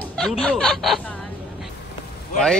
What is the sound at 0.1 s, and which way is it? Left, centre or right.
Speech, centre.